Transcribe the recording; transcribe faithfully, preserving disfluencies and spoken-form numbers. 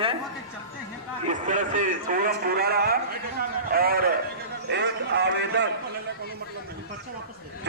इस तरह से कोरम पूरा रहा और एक आवेदक।